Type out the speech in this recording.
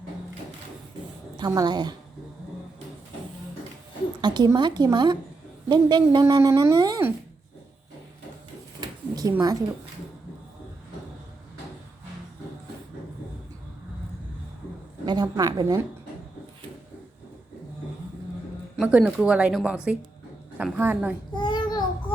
ทำอะไรอ่ะ อะขี่ม้าขี่ม้าเด้งเด้งนั่นนั่นนั่นนั่น ขี่ม้าสิลูก ไม่ทำปากแบบนั้น เมื่อคืนหนูกลัวอะไรหนูบอกสิ สัมภาษณ์หน่อย